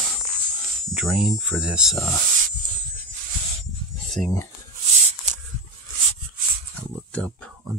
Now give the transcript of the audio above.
Drain for this thing. I looked up.